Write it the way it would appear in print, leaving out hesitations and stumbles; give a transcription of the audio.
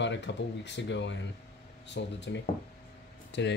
About a couple weeks ago and sold it to me today.